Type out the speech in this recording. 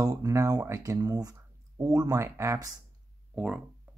So now I can move all my apps or